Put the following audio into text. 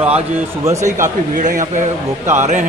आज सुबह से ही काफ़ी भीड़ है, यहाँ पे उपभोक्ता आ रहे हैं।